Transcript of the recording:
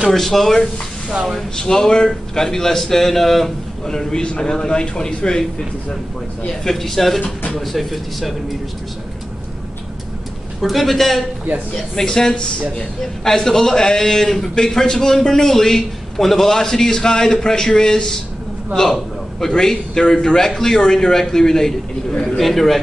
Or slower? Slower. Slower. It's got to be less than an unreasonable 923. 57.7. Yeah. 57? I'm going to say 57 meters per second. We're good with that? Yes. Yes. Make sense? Yes. Yep. As the and big principle in Bernoulli, when the velocity is high, the pressure is low. Agreed? They're directly or indirectly related? Indirectly. Indirectly.